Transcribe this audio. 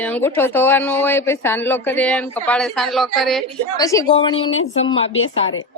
અંગૂઠો ધોવાનો હોય, પછી સાંડલો કરે, કપાળે સાંડલો કરે, પછી ગોવણીઓને જમવા બેસાડે.